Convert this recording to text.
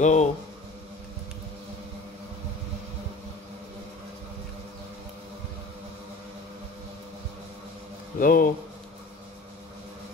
Hello? Hello?